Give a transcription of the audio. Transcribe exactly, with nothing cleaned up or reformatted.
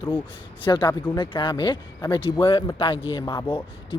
သူတို့ Celta Vigo နဲ့ကန်ရမယ်။ဒါပေမဲ့ဒီပွဲမတိုင်ခင်မှာပေါ့ဒီ